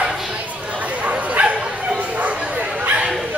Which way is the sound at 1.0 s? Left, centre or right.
Right.